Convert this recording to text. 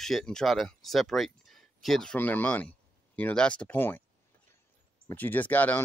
Bullshit and try to separate kids from their money. You know, that's the point. But you just got to